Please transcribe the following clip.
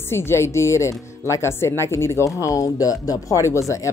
CJ did, and like I said, Nike need to go home. The party was an